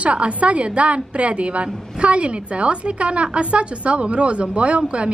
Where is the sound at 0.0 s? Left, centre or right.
Right.